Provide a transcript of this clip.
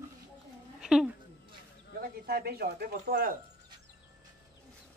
Yog koj tsis thaij peb zom peb puas tuaj lawm.